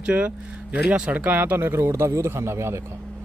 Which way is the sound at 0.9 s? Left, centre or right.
Centre.